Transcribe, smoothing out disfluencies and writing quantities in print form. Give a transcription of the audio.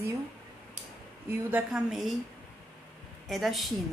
E o da Camay é da China.